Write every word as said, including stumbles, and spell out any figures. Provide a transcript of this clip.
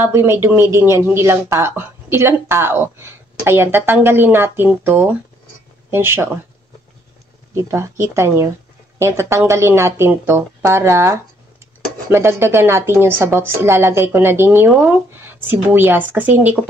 Baboy may dumi din yan, hindi lang tao. Hindi lang tao. Ayan, tatanggalin natin to. Yan siya, oh. Diba? Kita nyo? Ayan, tatanggalin natin to para madagdagan natin yung sabaw. Tapos ilalagay ko na din yung sibuyas. Kasi hindi ko